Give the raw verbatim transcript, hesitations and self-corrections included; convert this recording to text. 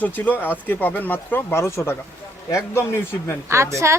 ছিল, আজকে পাবেন মাত্র বারোশো টাকা, একদম নিউ শিপমেন্ট। আচ্ছা।